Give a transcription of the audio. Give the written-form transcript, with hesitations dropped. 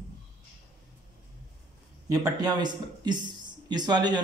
ये पट्टियाँ इस वाले जो है।